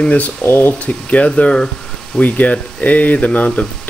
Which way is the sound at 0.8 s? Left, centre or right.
Left.